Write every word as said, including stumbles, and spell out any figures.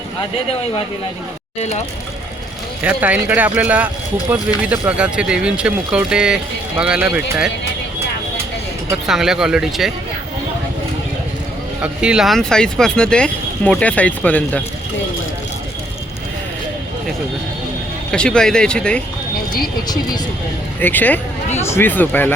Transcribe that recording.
हा दे दे वही भाती. या ताईंकडे आपल्याला खूपच विविध प्रकारचे देवींचे मुखवटे बघायला भेटत आहेत, खूपच चांगल्या क्वालिटीचे, अगदी लहान साईजपासनं ते मोठ्या साईजपर्यंत. हे सुद्धा कशी प्राईज आहे याची ताई? ह्याची एकशे वीस रुपये. एकशे वीस रुपयाला.